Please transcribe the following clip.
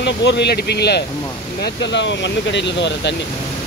Borewell அடிப்பீங்களே? ஆமாம். மேற்கெல்லாம் மண்ணு கடையிலேருந்து வர தண்ணி.